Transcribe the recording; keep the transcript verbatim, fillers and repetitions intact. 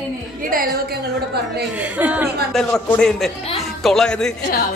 ഈ ഡയലോഗൊക്കെ ഞങ്ങളിവിടെ പറഞ്ഞു. റെക്കോർഡ് ചെയ്യണ്ടേ കൊളായത്.